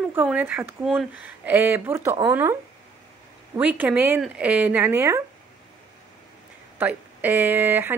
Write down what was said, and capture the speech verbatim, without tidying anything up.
المكونات هتكون آه برتقانه وكمان آه نعناع. طيب آه.